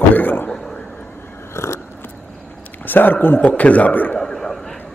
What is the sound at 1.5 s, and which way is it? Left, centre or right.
Scissors, left.